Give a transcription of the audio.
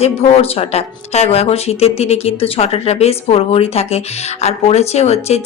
ভোর 6টা। হ্যাঁ গো, এখন শীতের দিনে কিন্তু 6টাটা বেশ ভোর ভোরই থাকে। আর পড়েছে হচ্ছে।